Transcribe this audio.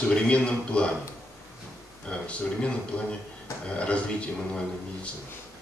Современном плане развития мануальной медицины.